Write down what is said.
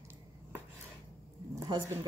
My husband